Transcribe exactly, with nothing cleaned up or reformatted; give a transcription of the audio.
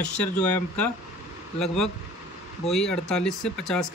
Moisture जो है आपका लगभग वही अड़तालीस से पचास।